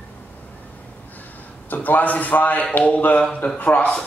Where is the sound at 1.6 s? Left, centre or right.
Left.